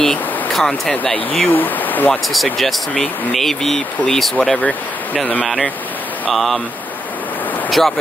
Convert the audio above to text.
Content that you want to suggest to me, Navy, police, whatever, doesn't matter. Drop